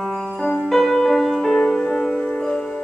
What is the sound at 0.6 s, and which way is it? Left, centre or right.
Music, centre.